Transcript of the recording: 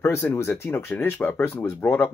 Person who is a tinok shenishba, a person who was brought up